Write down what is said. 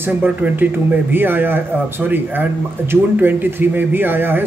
दिसंबर 22 में भी आया है, सॉरी एंड जून 23 में भी आया है।